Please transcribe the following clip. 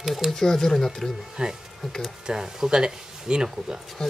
で、こいつは0になってる今。はい。 OK。じゃあ、ここで2の子が。はい。